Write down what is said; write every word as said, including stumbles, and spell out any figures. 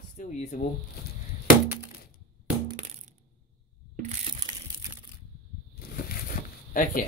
Still usable. Okay.